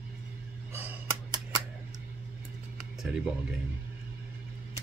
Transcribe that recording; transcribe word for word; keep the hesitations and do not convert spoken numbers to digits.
Oh, yeah. Teddy Ball Game.